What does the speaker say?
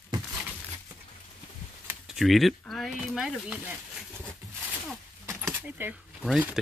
Did you eat it? I might have eaten it. Oh, right there. Right there.